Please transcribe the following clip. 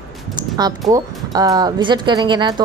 आपको विज़िट करेंगे ना तो।